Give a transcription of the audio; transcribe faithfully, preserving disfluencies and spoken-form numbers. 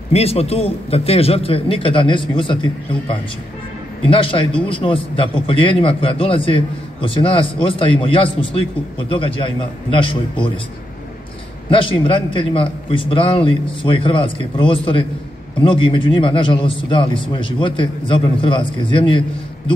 Mi smo tu da te žrtve nikada ne smiju ostati neupamćene. I naša je dužnost da pokoljenjima koja dolaze poslije nas ostavimo jasnu sliku o događajima u našoj povijesti. Našim braniteljima koji su branili svoje hrvatske prostore, a mnogi među njima nažalost su dali svoje živote za obranu hrvatske zemlje,